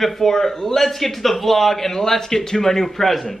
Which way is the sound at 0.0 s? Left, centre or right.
Centre.